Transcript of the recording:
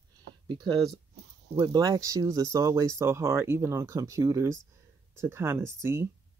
Because with black shoes, it's always so hard, even on computers, to kind of see.